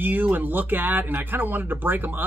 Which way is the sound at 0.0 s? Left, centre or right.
Right.